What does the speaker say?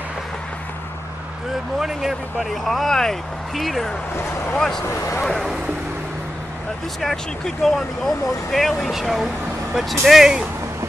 Good morning, everybody. Hi, Peter, Austin, Dodo. This actually could go on the Almost Daily Show, but today